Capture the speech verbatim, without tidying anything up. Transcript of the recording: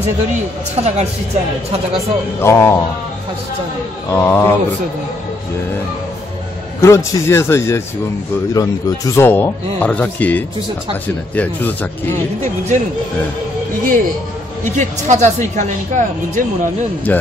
쟤들이 찾아갈 수 있잖아요. 찾아가서 아, 할 수 있잖아요. 필요 아, 그래. 없어도. 예. 그런 취지에서 이제 지금 그 이런 그 주소 예, 바로잡기 주소 찾기. 하시네. 예, 주소 찾기. 예, 근데 문제는 예. 이게 이게 찾아서 이렇게 하려니까 문제 뭐냐면 예.